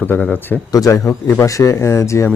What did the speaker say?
দেখা যাচ্ছে। তো যাই হোক, এপাশে যে আমি